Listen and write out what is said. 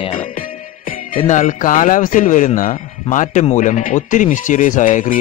എന്നാൽ കാലാവസ്ഥയിൽ വരുന്ന മാറ്റം മൂലം ഒത്തിരി മിസ്റ്റീരിയസ് ആയ.